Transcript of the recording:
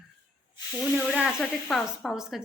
ऊन एवढं असं वाटतं पाऊस पाऊस कधी.